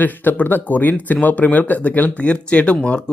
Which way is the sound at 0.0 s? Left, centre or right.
Left.